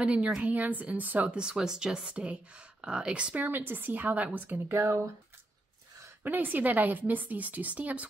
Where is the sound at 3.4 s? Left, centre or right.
Right.